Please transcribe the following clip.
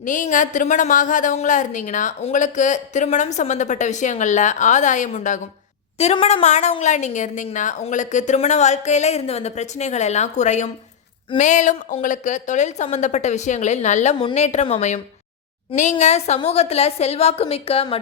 நீங்கள் திருமணமாகாதவங்களா இருந்தீங்கன்னா உங்களுக்கு திருமணம் சம்பந்தப்பட்ட விஷயங்களில் ஆதாயம் உண்டாகும். திருமணமானவங்களா நீங்கள் இருந்தீங்கன்னா உங்களுக்கு திருமண வாழ்க்கையில் இருந்து வந்த பிரச்சனைகள் எல்லாம் குறையும். மேலும் உங்களுக்கு தொழில் சம்பந்தப்பட்ட விஷயங்களில் நல்ல முன்னேற்றம் அமையும். நீங்கள் சமூகத்தில் செல்வாக்கு மிக்க.